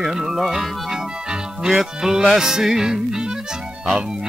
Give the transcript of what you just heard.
And love with blessings of.